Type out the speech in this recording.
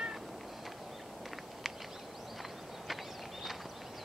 (no speech)